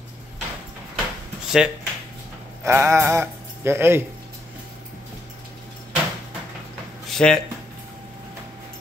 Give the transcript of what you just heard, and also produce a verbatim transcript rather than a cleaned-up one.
Sit. Ah, ah, ah. Hey. Sit.